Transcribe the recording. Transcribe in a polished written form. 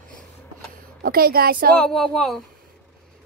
Okay, guys, so... Whoa, whoa, whoa.